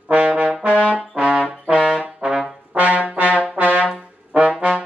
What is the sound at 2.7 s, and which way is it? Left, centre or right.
Brass instrument, right.